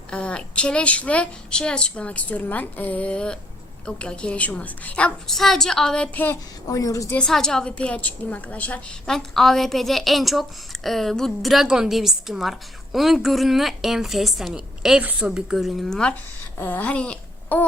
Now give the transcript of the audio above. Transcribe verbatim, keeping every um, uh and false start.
Ee, Keleş'le şey açıklamak istiyorum ben. Ee, yok ya, keleş olmaz. Ya sadece A W P oynuyoruz diye sadece A W P'yi açıklayayım arkadaşlar. Ben A W P'de en çok e, bu Dragon diye bir skin var. Onun görünümü enfes, yani efso bir görünümü var. Ee, hani.